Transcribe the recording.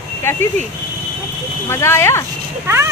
कैसी थी? मज़ा आया? हाँ।